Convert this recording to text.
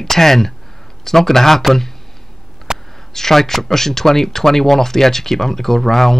10. It's not going to happen. Let's try rushing 20, 21 off the edge. I keep having to go round.